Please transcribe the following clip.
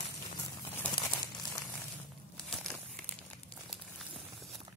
(no speech)